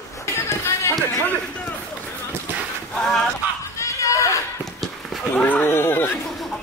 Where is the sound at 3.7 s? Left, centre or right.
Left.